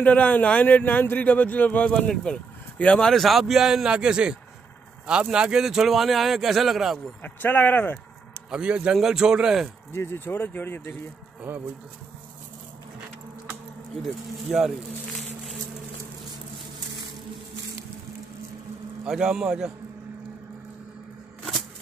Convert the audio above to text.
डरा है 98930051 पर। ये हमारे साहब भी आए हैं नाके से। आप नाके से छुड़वाने आए हैं, कैसा लग रहा है आपको? अच्छा लग रहा है। अब ये जंगल छोड़ रहे हैं। जी जी, छोड़ो छोड़िए, देखिए। हाँ वही तो, ये देखो ये आ रही है। आजा अम्मा आजा।